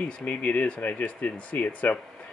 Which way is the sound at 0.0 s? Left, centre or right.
Centre.